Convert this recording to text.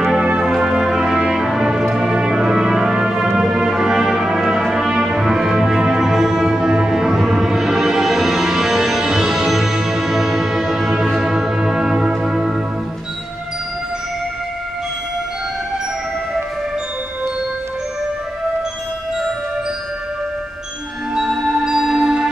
(no speech)